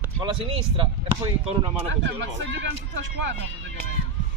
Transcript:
Con la sinistra e poi con una mano così. Ma stai giocando tutta la squadra praticamente.